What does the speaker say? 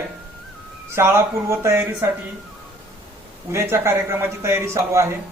शाळा पूर्व तयारीसाठी उद्याच्या कार्यक्रमाची तयारी चालू आहे.